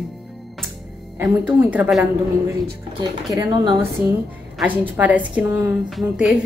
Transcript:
É muito ruim trabalhar no domingo, gente, porque querendo ou não, assim, a gente parece que não teve.